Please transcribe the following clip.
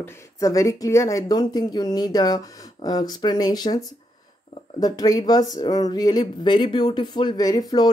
It's a very clear. I don't think you need explanations. The trade was really very beautiful, very